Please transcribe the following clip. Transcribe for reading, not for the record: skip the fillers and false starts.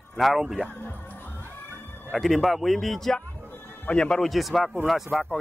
Naro mbuya, lakini mbamoimbichia, onye mbaroche ase bakorwa na ase bakogenda.